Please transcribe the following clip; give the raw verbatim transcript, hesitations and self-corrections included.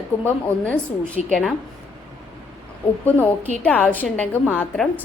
ചേർക്കുമ്പം ഒന്ന് സൂക്ഷിക്കണം. ഉപ്പ് നോക്കിയിട്ട് ആവശ്യമുണ്ടെങ്കിൽ മാത്രം.